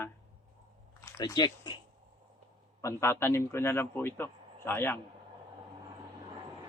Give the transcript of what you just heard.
Reject. Pantatanim ko na lang po ito. Sayang.